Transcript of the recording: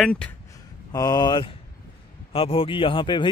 और अब होगी यहाँ पे भाई।